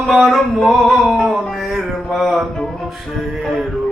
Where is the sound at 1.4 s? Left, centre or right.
Centre.